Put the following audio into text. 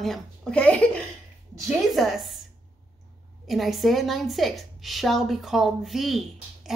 Him, okay? Jesus, in Isaiah 9:6, shall be called the